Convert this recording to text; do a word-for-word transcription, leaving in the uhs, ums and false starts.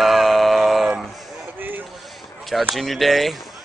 Um, Cal Junior Day.